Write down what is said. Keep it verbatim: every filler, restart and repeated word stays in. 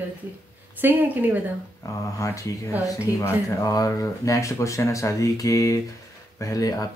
सही है कि नहीं बताओ? आ, हाँ ठीक है, सही हाँ, ठीक है। बात है। और नेक्स्ट क्वेश्चन है, शादी के पहले आप।